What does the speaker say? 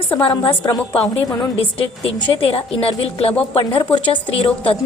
समारंभास प्रमुख पाहुणे म्हणून district 313 Inner Wheel club of पंढरपूरच्या स्त्रीरोग तज्ज्ञ.